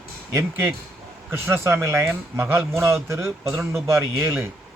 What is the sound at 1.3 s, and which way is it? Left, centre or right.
Speech, right.